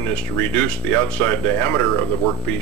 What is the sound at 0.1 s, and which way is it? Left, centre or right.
Speech, left.